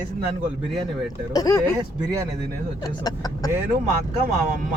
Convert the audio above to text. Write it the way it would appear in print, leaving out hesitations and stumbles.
చేసిన దానికి వాళ్ళు బిర్యానీ పెట్టారు. చేసి బిర్యానీ తినేసి వచ్చేసాం. నేను, మా అక్క, మా అమ్మ.